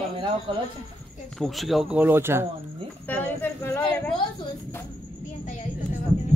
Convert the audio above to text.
Mira, colocha. Puchica colocha. Está bonito el color, ¿verdad? Hermoso está. Bien talladito te va a quedar.